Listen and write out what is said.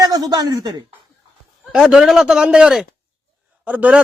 সুদানির ভিতরে। এ ধরে গেল তো বান্ধে ওরে, আর ধরে।